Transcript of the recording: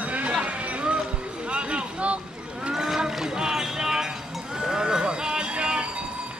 No.